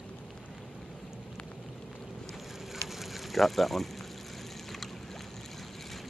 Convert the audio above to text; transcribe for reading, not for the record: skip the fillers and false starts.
Got that one.